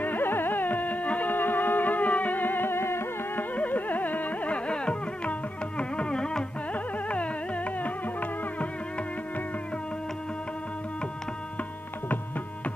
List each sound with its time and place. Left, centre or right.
0.0 s carnatic music: left
1.3 s music: left
3.3 s carnatic music: left; by 6.4 s centre
6.7 s music: left